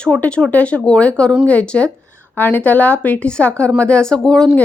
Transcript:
छोटे छोटे असे गोळे करून घ्यायचे आहेत आणि त्याला पिठी साखरमध्ये असं घोळून घ्यायचं.